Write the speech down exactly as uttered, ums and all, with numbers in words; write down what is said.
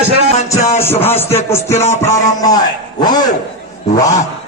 यांच्या शुभास्ते कुस्तीला प्रारंभ आहे. हो वा.